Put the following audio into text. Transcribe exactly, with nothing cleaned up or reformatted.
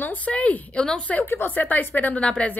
Não sei. Eu não sei o que você tá esperando na presença.